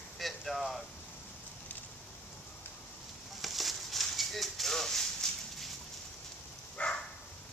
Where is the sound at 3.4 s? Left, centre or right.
Centre.